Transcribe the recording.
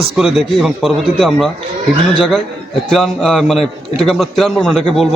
করে দেখি এবং পরবর্তীতে আমরা বিভিন্ন জায়গায় ত্রাণ, মানে এটাকে আমরা ত্রাণ বলবো না, এটাকে বলবো।